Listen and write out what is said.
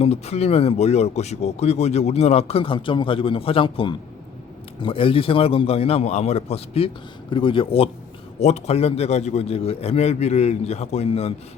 정도 풀리면 몰려올 것이고, 그리고 이제 우리나라 큰 강점을 가지고 있는 화장품, 뭐 LG 생활건강이나 뭐 아모레퍼시픽, 그리고 이제 옷 관련돼 가지고 이제 그 MLB를 이제 하고 있는